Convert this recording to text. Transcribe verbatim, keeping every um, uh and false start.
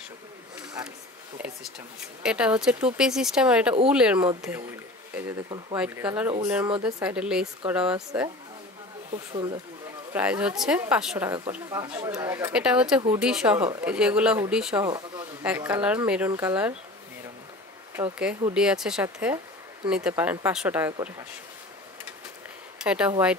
এটা হচ্ছে two piece system, আর এটা উলের মধ্যে। এই যে দেখুন হোয়াইট কালার উলের মধ্যে, সাইডে লেস করাও আছে, খুব সুন্দর। প্রাইস হচ্ছে পাঁচশো টাকা করে। এটা হচ্ছে হুডি সহ, এই যেগুলো হুডি সহ, এক colour, maroon colour. Okay, hoodie আছে সাথে, নিতে পারেন পাঁচশো টাকা করে। এটা হোয়াইট।